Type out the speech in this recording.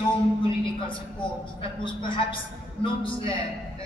Strong political support that was perhaps not there.